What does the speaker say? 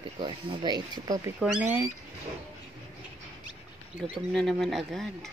Corn. Mabait si Puppy Corn eh. Gutom na naman agad.